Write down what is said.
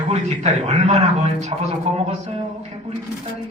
개구리 뒷다리 얼마나 그걸 잡아서 구워 먹었어요. 개구리 뒷다리.